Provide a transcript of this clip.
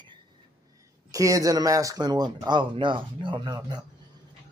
Kids and a masculine woman. Oh, no, no, no, no.